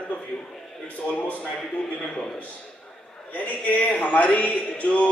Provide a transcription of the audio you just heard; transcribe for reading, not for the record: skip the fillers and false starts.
Of view, it's almost $92 billion. यानी कि हमारी जो